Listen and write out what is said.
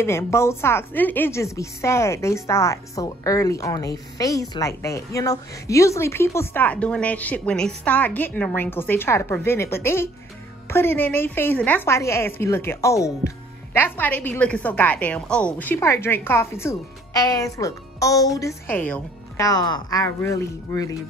And Botox, it just be sad they start so early on their face like that. You know, usually people start doing that shit when they start getting the wrinkles. They try to prevent it, but they put it in their face, and that's why their ass be looking old. That's why they be looking so goddamn old. She probably drink coffee too. Ass look old as hell. Y'all, I really, really,